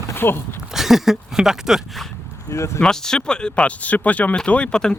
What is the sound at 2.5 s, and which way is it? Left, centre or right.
Speech, left.